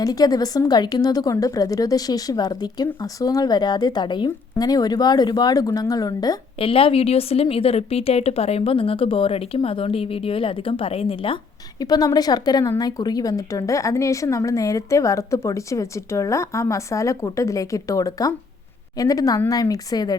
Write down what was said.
നെല്ലിക്ക ദിവസം കഴിക്കുന്നത് കൊണ്ട് പ്രതിരോധശേഷി വർദ്ധിക്കും, അസുഖങ്ങൾ വരാതെ തടയും. അങ്ങനെ ഒരുപാട് ഒരുപാട് ഗുണങ്ങളുണ്ട്. എല്ലാ വീഡിയോസിലും ഇത് റിപ്പീറ്റായിട്ട് പറയുമ്പോൾ നിങ്ങൾക്ക് ബോറടിക്കും, അതുകൊണ്ട് ഈ വീഡിയോയിൽ അധികം പറയുന്നില്ല. ഇപ്പോൾ നമ്മുടെ ശർക്കര നന്നായി കുറുകി വന്നിട്ടുണ്ട്. അതിനുശേഷം നമ്മൾ നേരത്തെ വറുത്ത് പൊടിച്ച് വെച്ചിട്ടുള്ള ആ മസാല കൂട്ട് ഇതിലേക്ക് ഇട്ട് കൊടുക്കാം. എന്നിട്ട് നന്നായി മിക്സ് ചെയ്തെടുക്കാം.